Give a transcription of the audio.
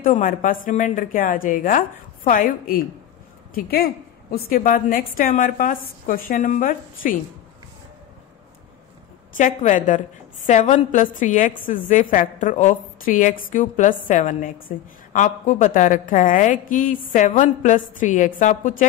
तो हमारे पास रिमाइंडर क्या आ जाएगा, 5a। ठीक है, उसके बाद नेक्स्ट है हमारे पास question number 3, check whether 7 plus 3x is a factor of 3x³ plus 7x। आपको बता रखा है कि 7 प्लस 3x, आपको चेक।